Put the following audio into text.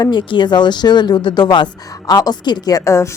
Які залишили люди до вас. А оскільки